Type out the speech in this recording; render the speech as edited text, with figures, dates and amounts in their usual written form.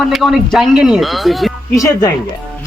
নাকি অনেক জাঙ্গে নিয়েছে। কিসের জায়গা?